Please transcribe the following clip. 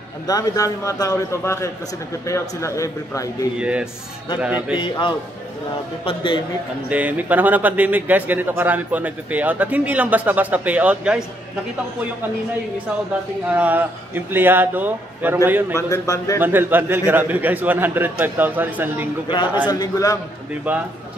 Ang dami-dami mga tao rito. Bakit? Kasi nagpe-payout sila every Friday. Yes, grabe. Nagpe-payout. Grabe, pandemic. Pandemic. Panahon ng pandemic, guys, ganito karami po ang nagpe-payout. At hindi lang basta-basta payout, guys. Nakita ko po yung kanina, yung isa ko dating empleyado. Pero ngayon, may Bundle, bundle. Bundle, bundle. Grabe, guys. 105,000 isang linggo. Grabe, isang linggo lang. Di ba?